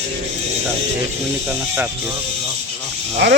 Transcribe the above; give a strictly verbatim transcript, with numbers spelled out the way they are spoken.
साफ केस में निकालना, साफ केस।